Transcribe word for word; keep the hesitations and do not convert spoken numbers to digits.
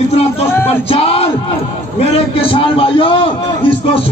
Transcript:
इतना दुष्प्रचार मेरे किसान भाइयों, इसको।